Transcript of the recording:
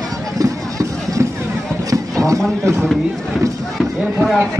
সম্মানিত সুধী, এরপরে।